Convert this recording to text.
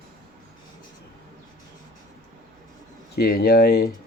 เจ๊ใหญ่